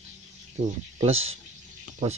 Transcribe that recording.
Tuh, plus.